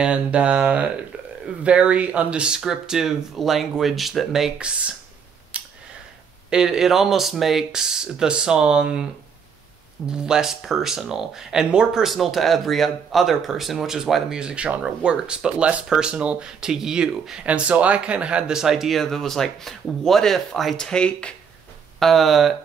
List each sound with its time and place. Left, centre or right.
0.0 s speech: centre
4.6 s speech: centre
5.5 s a sound: centre
6.5 s speech: centre
10.0 s speech: centre
20.7 s speech: centre
22.0 s speech: centre